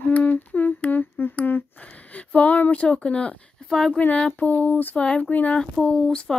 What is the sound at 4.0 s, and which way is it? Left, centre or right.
Speech, left.